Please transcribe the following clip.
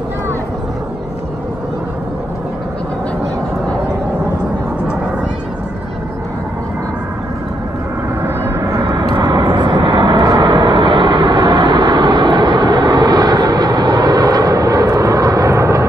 (no speech)